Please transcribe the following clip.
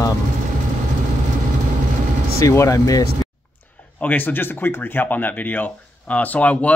See what I missed. Okay, so just a quick recap on that video. So I